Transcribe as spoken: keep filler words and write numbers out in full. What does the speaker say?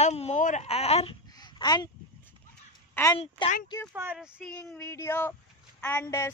More air. And and thank you for seeing video and uh,